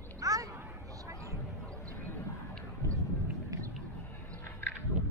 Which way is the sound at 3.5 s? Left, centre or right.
Right.